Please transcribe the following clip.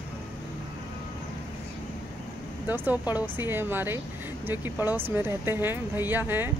दोस्तों पड़ोसी है हमारे, जो कि पड़ोस में रहते हैं, भैया हैं।